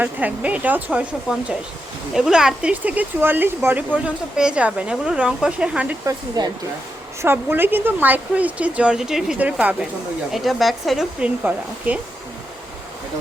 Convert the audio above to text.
থাকবে, এটাও 650। এগুলো 38 থেকে 44 বডি পর্যন্ত পেয়ে যাবেন। এগুলো রং কষের 100% গ্যারান্টি। সবগুলোই কিন্তু মাইক্রো স্টিচ জর্জেটের ভিতরে পাবেন। এটা ব্যাক সাইডেও প্রিন্ট করা, ওকে।